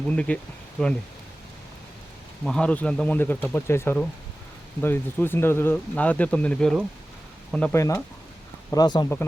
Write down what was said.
గుండెకి చూడండి, మహర్షులు ఎంతమంది ఇక్కడ తపస్సు చేశారు. ఇది చూసిన తర్వాత నాగతీర్థం దీని పేరు. కొండపైన వరాహస్వామి పక్కన.